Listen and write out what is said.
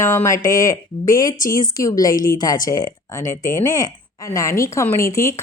બનાવવા માટે બે ચીઝ ક્યુબ લઈ લીધા છે અને તેને આ નાની ખમણીથી.